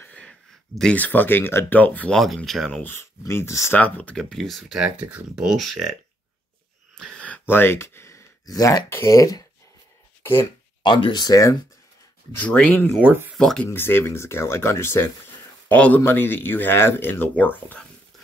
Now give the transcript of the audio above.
These fucking adult vlogging channels need to stop with the abusive tactics and bullshit. Like, that kid can understand. Drain your fucking savings account. Like, understand all the money that you have in the world.